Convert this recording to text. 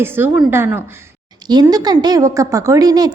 చేస్తూ ఉంటాను. ఎందుకంటే ఒక పకోడీనే.